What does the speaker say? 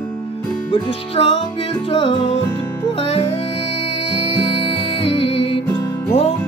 But the strongest of the plains won't.